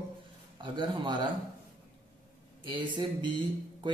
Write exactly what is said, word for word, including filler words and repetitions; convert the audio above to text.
अगर हमारा ए से बी कोई।